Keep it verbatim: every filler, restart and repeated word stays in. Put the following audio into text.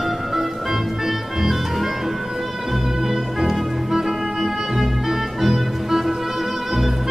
(no speech)